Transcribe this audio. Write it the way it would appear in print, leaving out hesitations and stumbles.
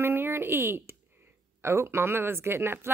In here and eat. Oh, Mama was getting that flower.